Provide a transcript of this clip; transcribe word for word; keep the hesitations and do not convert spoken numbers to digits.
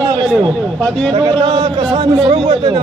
لکه دا کسان اوس راووتل.